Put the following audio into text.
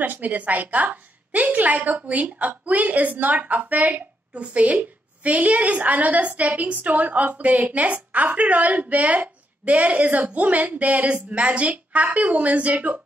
Rashmi Desai का। Think like a queen. A queen is not afraid to fail. Failure is another stepping stone of greatness. After all, where there is a woman, there is magic. Happy Women's Day to